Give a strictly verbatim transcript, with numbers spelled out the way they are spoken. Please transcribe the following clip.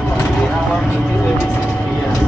Three hour meeting every six years.